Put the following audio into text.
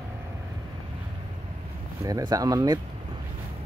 Nek sak menit.